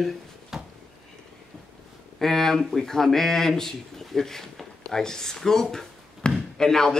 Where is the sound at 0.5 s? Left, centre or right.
Centre.